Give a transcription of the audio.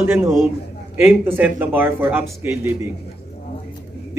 Golden Home aim to set the bar for upscale living.